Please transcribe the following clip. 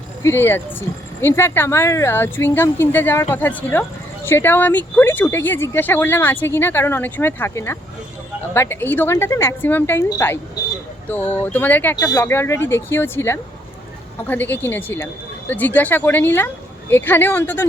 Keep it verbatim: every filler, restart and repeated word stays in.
ফিরে যাচ্ছি। ইনফ্যাক্ট আমার চুইংগাম কিনতে যাওয়ার কথা ছিল, সেটাও আমি এক্ষুনি ছুটে গিয়ে জিজ্ঞাসা করলাম আছে কি না, কারণ অনেক সময় থাকে না। বাট এই দোকানটাতে ম্যাক্সিমাম টাইমই পাই। তো তোমাদেরকে একটা ব্লগে অলরেডি দেখিয়েও ছিলাম, ওখান থেকে কিনেছিলাম। তো জিজ্ঞাসা করে নিলাম, এখানেও অন্তত।